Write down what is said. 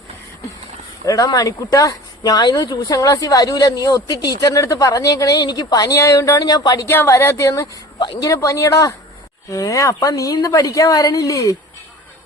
എടാ മണിക്കുട്ട, ഞാൻ ഇന്ന് ട്യൂഷൻ ക്ലാസ്സിൽ വരൂല. നീ ഒത്തി ടീച്ചറിന്റെ അടുത്ത് പറഞ്ഞേക്കണേ, എനിക്ക് പനിയായോണ്ടാണ് ഞാൻ പഠിക്കാൻ വരാത്തതെന്ന്. ഭയങ്കര പനിയടാ. അപ്പൊ നീ ഇന്ന് പഠിക്കാൻ വരണില്ലേ?